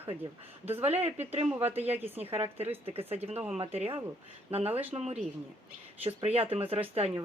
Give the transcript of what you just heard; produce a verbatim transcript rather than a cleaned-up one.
Заходів дозволяє підтримувати якісні характеристики садівного матеріалу на належному рівні, що сприятиме зростанню.